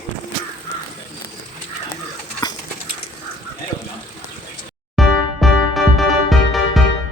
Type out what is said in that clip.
(no speech)